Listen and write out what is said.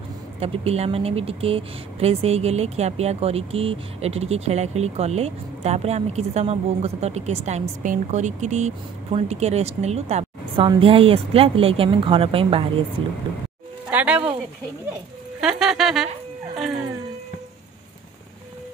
ତାପରେ ପିଲାମାନେ ବି ଟିକେ ଫ୍ରେଶ୍ ହେଇଗଲେ, ଖିଆପିଆ କରିକି ଏଠି ଟିକେ ଖେଳାଖେଳି କଲେ। ତାପରେ ଆମେ କିଛି ସମୟ ବୋଉଙ୍କ ସହିତ ଟିକେ ଟାଇମ୍ ସ୍ପେଣ୍ଡ କରିକିରି ପୁଣି ଟିକେ ରେଷ୍ଟ ନେଲୁ। ତା ସନ୍ଧ୍ୟା ହେଇ ଆସିଥିଲା, ସେଥିଲାଗି ଆମେ ଘର ପାଇଁ ବାହାରି ଆସିଲୁ। ଟାଟା ବୋଉ।